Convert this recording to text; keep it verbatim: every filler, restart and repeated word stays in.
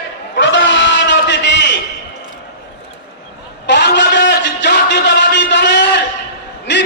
প্রধান অতিথি বাংলাদেশ জাতীয়তাবাদী দলের।